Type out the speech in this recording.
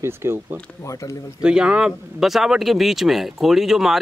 इसके ऊपर water level. तो यहाँ बसावट के बीच में है खोड़ी जो मार।